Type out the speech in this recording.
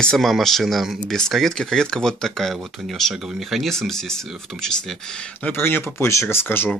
И сама машина без каретки. Каретка вот такая вот, у нее шаговый механизм здесь в том числе. Но я про нее попозже расскажу.